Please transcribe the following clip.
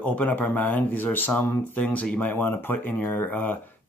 Open up our mind. These are some things that you might want to put in your